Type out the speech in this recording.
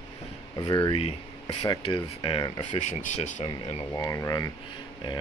A very effective and efficient system in the long run.